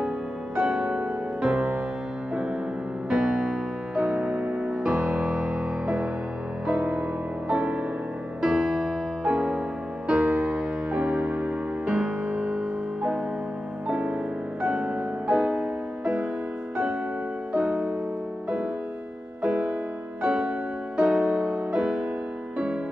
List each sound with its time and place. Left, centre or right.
0.6 s music: right
3.1 s music: centre
3.9 s music: right
6.7 s music: right
17.5 s music: right
19.4 s music: centre
21.7 s music: centre